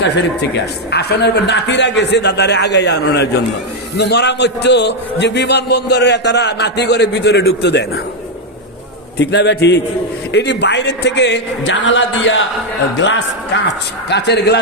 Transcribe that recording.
শরীফ থেকে আসছে। আসনের পর নাতিরা গেছে দাদারে আগে আনানোর জন্য, কিন্তু মরামত্য যে বিমানবন্দরে তারা নাতি করে ভিতরে ঢুকতে দেয় না। ঠিক না ভাই? ঠিক। এটি বাইরের থেকে জানালা দিয়া গ্লাস, কাঁচের গ্লাস।